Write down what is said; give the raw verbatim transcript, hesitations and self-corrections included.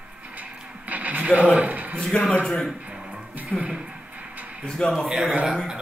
What you got on my, what you got on my drink? What you got on my forty, Yeah, I got homie?